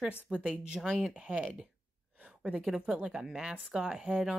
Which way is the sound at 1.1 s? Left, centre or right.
Right.